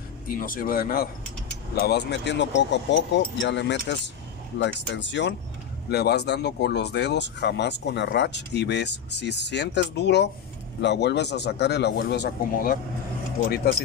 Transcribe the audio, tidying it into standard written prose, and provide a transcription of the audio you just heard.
Y no sirve de nada. La vas metiendo poco a poco, ya le metes la extensión, le vas dando con los dedos, jamás con el ratchet, y ves, si sientes duro, la vuelves a sacar y la vuelves a acomodar. Ahorita sí.